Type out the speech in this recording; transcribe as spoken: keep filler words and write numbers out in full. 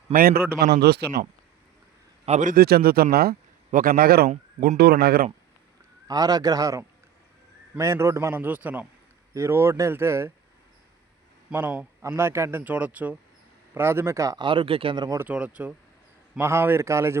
Main road మనం చూస్తున్నాం. అభివృద్ధి చెందుతున్న ఒక నగరం గుంటూరు నగరం. Are Agraharam main road మనం చూస్తున్నాం. ఈ రోడ్డుని వెళ్తే మనం అన్నా క్యాంటీన్ చూడొచ్చు, ప్రాథమిక ఆరోగ్య కేంద్రం కూడా చూడొచ్చు, మహావీర్ కాలేజీ.